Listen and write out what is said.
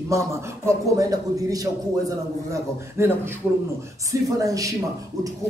Mama, kwa kuwa umeenda kudhihirisha ukuu, uweza na nguvu zako. Ninakushukuru mno. Sifa na heshima, utukufu.